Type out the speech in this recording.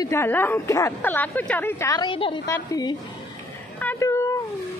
Di dalam gatel aku cari-cari dari tadi. Aduh.